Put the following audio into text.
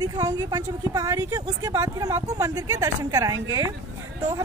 दिखाऊंगी पंचमुखी पहाड़ी के, उसके बाद फिर हम आपको मंदिर के दर्शन कराएंगे। तो हम।